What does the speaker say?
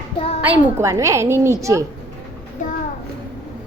અહીં મૂકવાનું, એની નીચે.